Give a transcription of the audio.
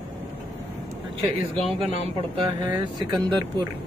अच्छा, इस गांव का नाम पड़ता है सिकंदरपुर।